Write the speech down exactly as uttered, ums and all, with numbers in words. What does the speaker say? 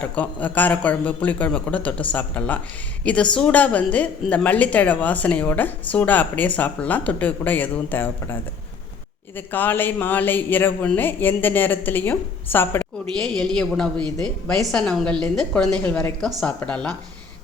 இருக்கும். காரக்குழம்பு, புளிக்குழம்பு கூட தொட்டு சாப்பிடலாம். இது சூடாக வந்து இந்த மல்லித்தழை வாசனையோடு சூடாக அப்படியே சாப்பிட்லாம். தொட்டு கூட எதுவும் தேவைப்படாது. இது காலை, மாலை, இரவுன்னு எந்த நேரத்துலையும் சாப்பிடக்கூடிய எளிய உணவு இது. வயசானவங்கள்லேருந்து குழந்தைகள் வரைக்கும் சாப்பிடலாம்.